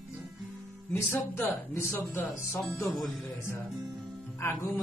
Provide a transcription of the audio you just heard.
निशब्द निशब्द शब्द बोलिरहेछ। आगोमा।